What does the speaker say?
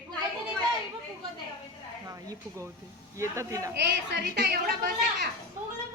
हा, ही फुगवते, येतं तिला. ए सरिता, एवढा बस आहे का?